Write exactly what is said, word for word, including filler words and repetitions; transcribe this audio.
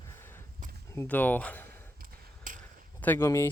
Do tego miejsca.